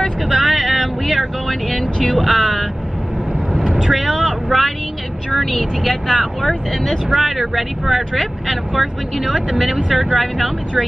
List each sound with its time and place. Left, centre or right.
0.3 s speech: centre
3.6 s vehicle: centre
3.9 s speech: centre
5.3 s speech: centre
7.1 s speech: centre